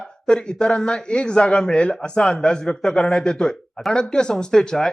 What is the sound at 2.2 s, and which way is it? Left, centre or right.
A man's voice, centre.